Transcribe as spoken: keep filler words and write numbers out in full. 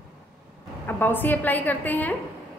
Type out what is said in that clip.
अब बाउसी अप्लाई करते हैं।